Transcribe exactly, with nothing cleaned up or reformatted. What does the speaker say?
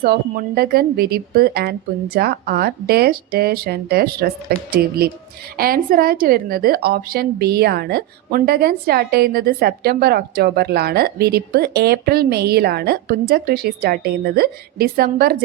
Of Mundakan, Virippu and Puncha are dash dash and dash respectively. Answer ആയിട്ട് വരുന്നത് option B ആണ്. മുണ്ടകൻ start ചെയ്യുന്നത് September ഒക്ടോബറിലാണ്, വിരിപ്പ് April മെയ്യിലാണ്, പുഞ്ച കൃഷി സ്റ്റാർട്ട് ചെയ്യുന്നത് ഡിസംബർ.